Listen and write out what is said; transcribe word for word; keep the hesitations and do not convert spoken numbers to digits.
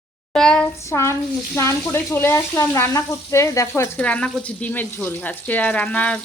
স্নান স্নান করে চলে আসলাম রান্না করতে। দেখো আজকে রান্না করছি ডিমের ঝোল। আজকে আর রান্না।